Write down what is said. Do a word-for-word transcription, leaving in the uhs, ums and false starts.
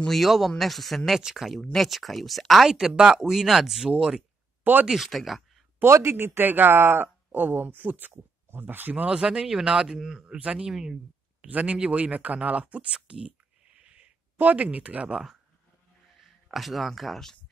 I ovom nešto se nećkaju, nećkaju se. Ajte ba u inat Zori, podižte ga, podignite ga ovom Fucku. On baš ima ono zanimljivo, zanimljivo, zanimljivo ime kanala, Fucki. Podignite ga ba. A što da vam kažem?